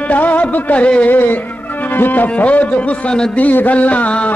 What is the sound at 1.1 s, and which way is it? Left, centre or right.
A man's voice, left.